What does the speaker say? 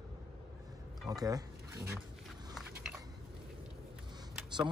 Okay. So.